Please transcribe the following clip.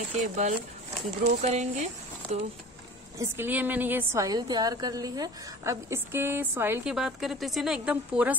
के bulb grow करेंगे। तो इसके लिए मैंने ये सॉइल तैयार कर ली है। अब इसके सॉइल की बात करें तो इसे ना एकदम पोरस।